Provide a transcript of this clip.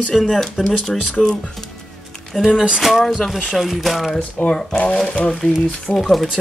In the mystery scoop. And then the stars of the show, you guys, are all of these full cover.